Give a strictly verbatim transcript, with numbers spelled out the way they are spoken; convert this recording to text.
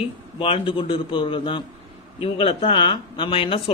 வாழ்ந்து கொண்டு இருப்பவர்கள் தான். இவங்களைத்தான் நம்ம என்ன சொல்.